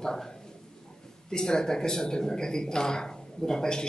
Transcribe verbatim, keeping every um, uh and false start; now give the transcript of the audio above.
Tisztelettel köszöntöm Önöket itt a budapesti.